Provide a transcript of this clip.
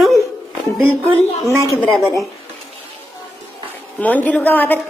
बिल्कुल ना के बराबर है। मोंजुलू का वहाँ पे।